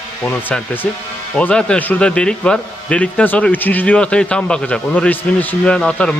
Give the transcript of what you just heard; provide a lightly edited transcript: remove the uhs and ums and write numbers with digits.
Onun sentesi. O zaten şurada delik var. Delikten sonra üçüncü civatayı tam bakacak. Onun resmini şimdi ben atarım.